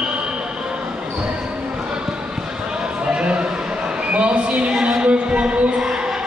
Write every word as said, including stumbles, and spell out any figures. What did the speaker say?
Балл синему, ногой в корпус.